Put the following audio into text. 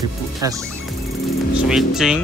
S switching.